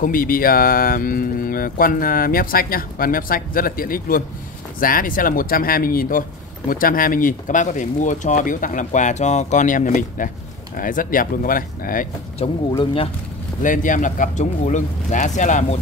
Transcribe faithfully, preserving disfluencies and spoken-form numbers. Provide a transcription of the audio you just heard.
Không bị bị uh, quan uh, mép sách nhá, quan mép sách rất là tiện ích luôn. Giá thì sẽ là một trăm hai mươi nghìn thôi, một trăm hai mươi nghìn. Các bác có thể mua cho biếu tặng làm quà cho con em nhà mình. Đây. Đấy, rất đẹp luôn các bác này. Đấy, chống gù lưng nhá. Lên cho em là cặp chống gù lưng, giá sẽ là một.